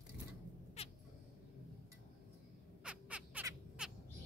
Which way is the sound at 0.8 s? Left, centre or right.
Left.